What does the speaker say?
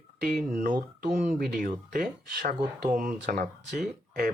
একটি নতুন ভিডিওতে স্বাগতম জানাচ্ছি।